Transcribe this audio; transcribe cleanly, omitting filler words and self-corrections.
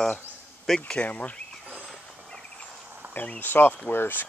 Big camera, and the software's